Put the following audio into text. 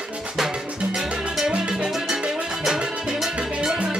Qué buena, qué buena, qué buena, qué buena, qué buena, qué buena, qué buena.